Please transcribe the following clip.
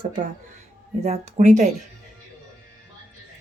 ಸ್ವಲ್ಪ ಇದಾಗಿ ಕುಣಿತಾ ಇದೆ.